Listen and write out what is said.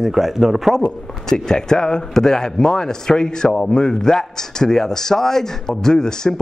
Integrate, not a problem. Tic-tac-toe. But then I have minus 3, so I'll move that to the other side. I'll do the